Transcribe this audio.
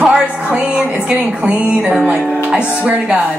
Car is clean, it's getting clean, and I'm like, I swear to God.